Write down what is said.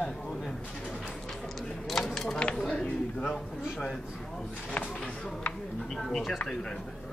То ли игра ухудшается, то ли просто Не часто играешь, да?